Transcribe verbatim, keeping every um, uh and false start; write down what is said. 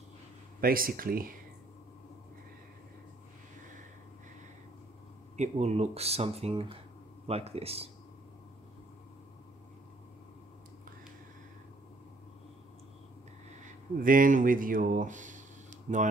Basically, it will look something like this. Then with your nylon